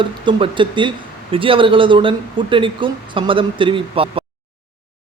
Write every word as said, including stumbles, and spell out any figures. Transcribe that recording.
பட்சத்தில் விஜய் அவர்களுடன் கூட்டணிக்கும் சம்மதம் தெரிவிப்பார்.